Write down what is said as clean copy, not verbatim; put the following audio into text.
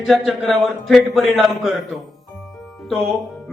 चक्रावर थेट परिणाम करतो. तो.